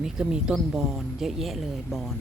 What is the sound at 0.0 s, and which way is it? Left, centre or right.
Speech, centre.